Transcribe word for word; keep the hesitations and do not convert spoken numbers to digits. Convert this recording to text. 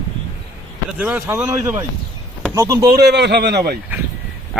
এটা যেভাবে সাজানো হয়েছে ভাই, নতুন বউরা এভাবে সাজায় না ভাই।